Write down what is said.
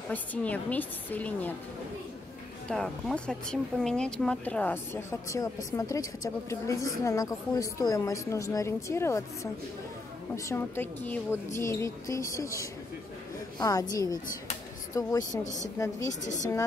По стене вместится или нет. Так, мы хотим поменять матрас. Я хотела посмотреть хотя бы приблизительно, на какую стоимость нужно ориентироваться. В общем, вот такие вот 9 тысяч. А, 9. 180 на 200, 17.